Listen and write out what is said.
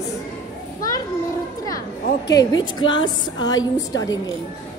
Vardh Mehrotra. Okay, which class are you studying in?